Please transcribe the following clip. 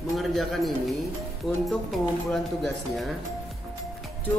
Mengerjakan ini untuk pengumpulan tugasnya.